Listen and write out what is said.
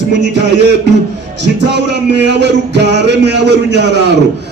Munyika yedu chitaura mweya werugare, mweya werunyararo.